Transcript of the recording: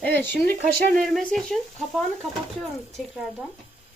Evet, şimdi kaşarın erimesi için kapağını kapatıyorum tekrardan.